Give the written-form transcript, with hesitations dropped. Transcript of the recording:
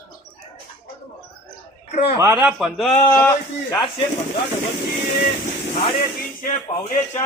12, 15, 415 double 350, 3.75.